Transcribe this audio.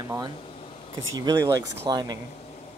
On, because he really likes climbing.